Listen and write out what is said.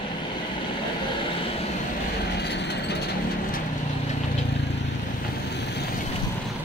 (no speech)